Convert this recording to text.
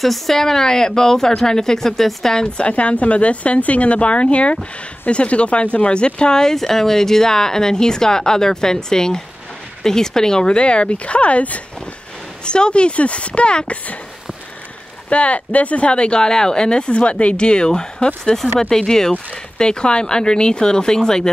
So Sam and I both are trying to fix up this fence. I found some of this fencing in the barn here. I just have to go find some more zip ties, and I'm going to do that. And then he's got other fencing that he's putting over there because Sophie suspects that this is how they got out, and this is what they do. Whoops, this is what they do. They climb underneath little things like this.